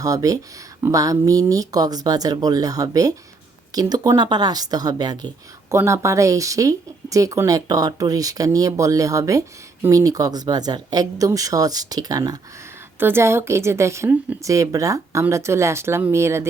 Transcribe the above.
হবে বা মিনি কক্সবাজার বললে হবে, কিন্তু কোনাপাড়া আসতে হবে আগে। কোনাপাড়া এসেই যে কোনো একটা অটো রিক্সা নিয়ে বললে হবে মিনি কক্সবাজার, একদম সহজ ঠিকানা। তো যাই হোক, এই যে দেখেন জেব্রা, আমরা চলে আসলাম। মেয়েরা।